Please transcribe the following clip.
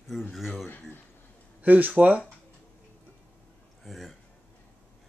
Whose relative? Who's what? Yeah.